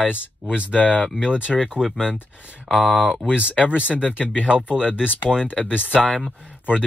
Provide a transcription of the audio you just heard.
With the military equipment, with everything that can be helpful at this point, at this time, for the